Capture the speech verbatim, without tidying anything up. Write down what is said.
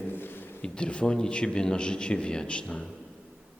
I trwoni Ciebie na życie wieczne.